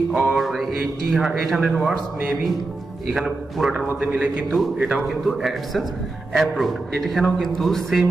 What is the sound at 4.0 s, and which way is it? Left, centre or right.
A man's voice, centre.